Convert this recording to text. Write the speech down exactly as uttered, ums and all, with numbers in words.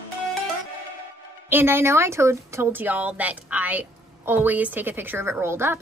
And I know I told, told y'all that I always take a picture of it rolled up.